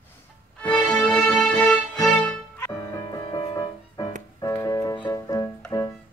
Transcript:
(no speech)